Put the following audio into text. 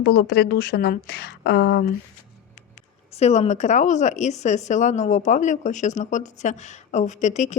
Було придушено силами Крауза із села Новопавлівка, що знаходиться в 5